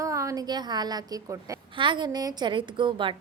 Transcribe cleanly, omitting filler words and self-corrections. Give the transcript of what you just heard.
ಅವನಿಗೆ ಹಾಲು ಹಾಕಿ ಕೊಟ್ಟೆ. ಹಾಗೆಯೇ ಚರಿತ್ಗೂ.